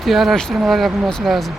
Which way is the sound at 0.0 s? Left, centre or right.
Centre.